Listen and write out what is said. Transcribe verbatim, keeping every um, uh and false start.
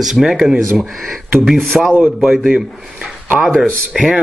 Mechanism to be followed by the others. Hence,